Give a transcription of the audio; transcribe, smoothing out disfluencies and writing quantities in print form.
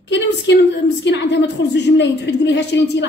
كاين مسكين مسكين عندها مدخول 2 ملايين، تروحي تقولي لها شري انت.